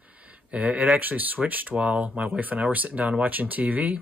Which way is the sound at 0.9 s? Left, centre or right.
Right.